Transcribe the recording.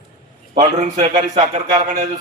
पांडुरंग सहकारी साखर कारखान्याचं.